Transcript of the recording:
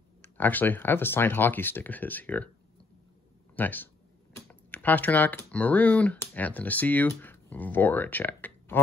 Actually, I have a signed hockey stick of his here. Nice. Pastrnak, Maroon, Athanasiou, Voracek. All